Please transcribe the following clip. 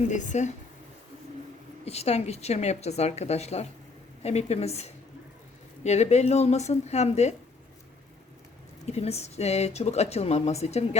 Şimdi ise içten geçirme yapacağız arkadaşlar. Hem ipimiz yeri belli olmasın hem de ipimiz çabuk açılmaması için.